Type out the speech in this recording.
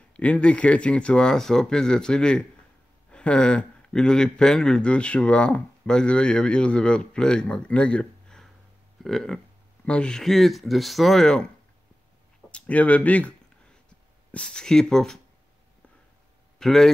Indicating to us, hoping that really will repent, will do tshuva. By the way, you have here the word plague, Negev. Mashgit, destroyer. You have a big skip of plague.